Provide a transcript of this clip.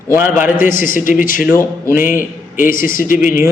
ওনার বাড়িতে সিসিটিভি ছিল, উনি এই সিসিটিভি নিয়েও।